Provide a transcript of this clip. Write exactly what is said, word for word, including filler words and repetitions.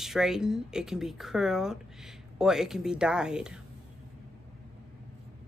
Straightened, it can be curled, or it can be dyed.